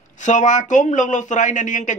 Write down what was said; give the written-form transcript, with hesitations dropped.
ស្វាគមន៍លោកលោកស្រីអ្នកនាងក